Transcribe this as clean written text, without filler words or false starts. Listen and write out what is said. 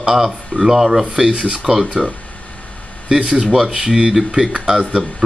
Of Laura Facey Sculptor. This is what she depicts as the